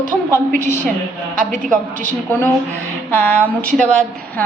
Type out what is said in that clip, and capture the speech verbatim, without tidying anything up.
প্রথম কম্পিটিশন, আবৃত্তি কম্পিটিশন কোনো মুর্শিদাবাদ।